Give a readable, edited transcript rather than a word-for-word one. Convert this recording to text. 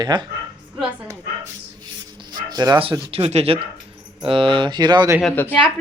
हा. स्क्रू असं घालायचं. तर असं ठेवू त्याच्यात. ही राहू द्या ह्यातच. हे.